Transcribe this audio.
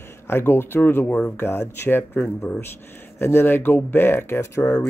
I go through the Word of God, chapter and verse, and then I go back after I